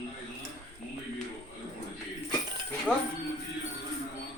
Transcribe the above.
Chiku.